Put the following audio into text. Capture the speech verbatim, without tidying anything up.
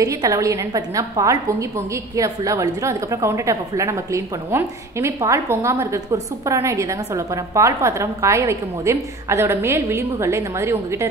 பெரிய தலைவலி என்னன்னு பார்த்தீங்கன்னா பால் பொங்கி பொங்கி கீழே ஃபுல்லாக வழிஞ்சிடும். அதுக்கப்புறம் கவுண்டர் டாப்பை ஃபுல்லாக நம்ம க்ளீன் பண்ணுவோம். இனிமேல் பால் பொங்காமல் இருக்கிறதுக்கு ஒரு சூப்பரான ஐடியா தாங்க சொல்ல போகிறேன். பால் பாத்திரம் காய வைக்கும் போது அதோட மேல் விளிம்புகளில் இந்த மாதிரி உங்ககிட்ட